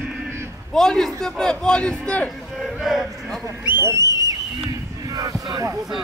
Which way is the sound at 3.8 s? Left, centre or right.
Right.